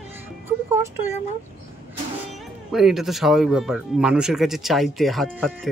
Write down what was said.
খুবই কষ্ট হয় আমার। মানে এটা তো স্বাভাবিক ব্যাপার, মানুষের কাছে চাইতে, হাত পাততে।